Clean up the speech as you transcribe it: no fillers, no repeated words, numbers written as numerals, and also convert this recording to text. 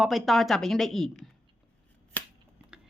ไปต่อจ้ะ ไปจั่งใดอีก